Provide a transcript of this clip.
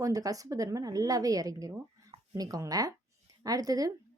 கொஞ்சம் கசப்பு தன்மை நல்லாவே இறங்கிரும். பண்ணிக்கோங்க. அடுத்தது.